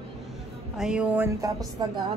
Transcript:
Ayun, tapos nag